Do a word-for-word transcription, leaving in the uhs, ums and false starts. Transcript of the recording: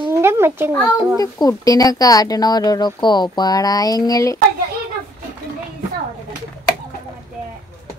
എന്റെ കുട്ടീനെ കാട്ടണ ഓരോരോ കോപ്പാടായങ്ങള്.